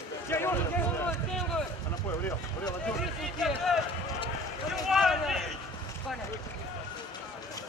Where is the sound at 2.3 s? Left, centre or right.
Centre.